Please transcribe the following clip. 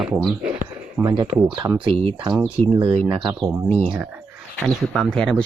ผม มันจะถูกทำสีทั้งชิ้นเลยนะครับผมนี่ฮะ อันนี้คือปั๊มแท้ท่านผู้